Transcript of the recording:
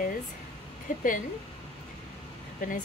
Is Pippin. Pippin is